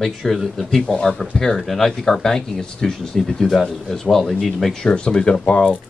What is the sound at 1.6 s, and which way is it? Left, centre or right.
Speech, centre.